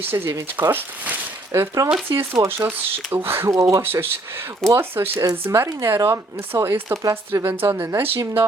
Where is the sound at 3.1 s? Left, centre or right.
Right.